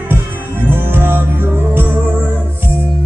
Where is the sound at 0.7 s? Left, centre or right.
Right.